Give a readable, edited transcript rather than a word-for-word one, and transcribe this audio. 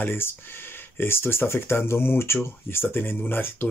Esto está afectando mucho y está teniendo un alto